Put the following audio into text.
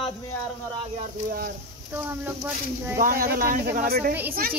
आदमी यार, यार तू यार। तो हम लोग बहुत इंजॉय कर रहे हैं ठंड के मौसम में इसी चीज।